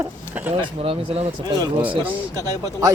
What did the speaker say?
Charles, maraming salamat sa 5 roses. Parang kakaiba tong